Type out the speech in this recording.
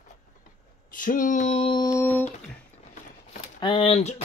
2 and